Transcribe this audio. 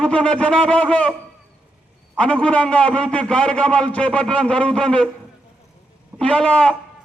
పెరుగుతున్న జనాభాకు అనుగుణంగా అభివృద్ధి కార్యక్రమాలు చేపట్టడం జరుగుతుంది. ఇలా.